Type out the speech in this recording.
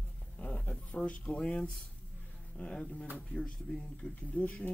At first glance, abdomen appears to be in good condition.